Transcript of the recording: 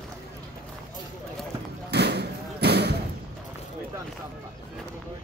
We've done some.